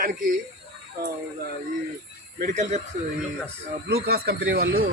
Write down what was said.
దానికి ఈ medical reps, blue cross company వాళ్ళు.